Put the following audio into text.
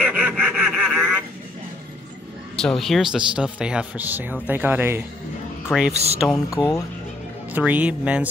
So here's the stuff they have for sale. They got a gravestone ghoul, 3 men's.